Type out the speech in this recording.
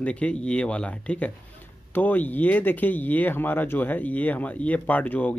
देखिए ये वाला है, ठीक है। तो ये देखिए ये हमारा जो है ये पार्ट जो हो।